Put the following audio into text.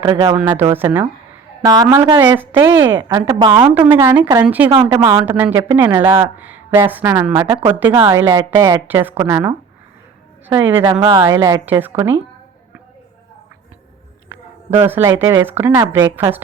గా ఉన్న దోశను నార్మల్గా వేస్తే అంటే బాగుంటుంది, కానీ క్రంచీగా ఉంటే బాగుంటుందని చెప్పి నేను ఇలా వేస్తున్నాను అనమాట. కొద్దిగా ఆయిల్ యాడ్ చేసుకున్నాను. సో ఈ విధంగా ఆయిల్ యాడ్ చేసుకుని దోశలు అయితే వేసుకుని నా బ్రేక్ఫాస్ట్.